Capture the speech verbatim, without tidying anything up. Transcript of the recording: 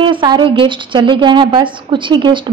ये सारे गेस्ट चले गए हैं, बस कुछ ही गेस्ट।